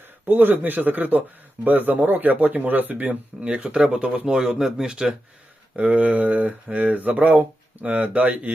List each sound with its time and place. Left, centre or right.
0.3 s speech: right; by 5.1 s centre
5.7 s speech: right